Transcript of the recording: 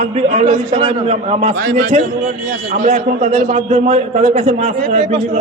Already তারা মাছ কিনেছেন। আমরা এখন তাদের মাধ্যমে তাদের কাছে মাছ বিক্রি।